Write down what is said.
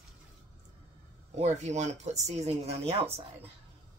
Or if you want to put seasonings on the outside.